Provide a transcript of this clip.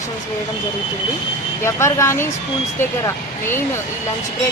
వేయడం జరుగుతుంది. ఎవరు కానీ స్కూల్స్ దగ్గర మెయిన్ ఈ లంచ్ బ్రేక్.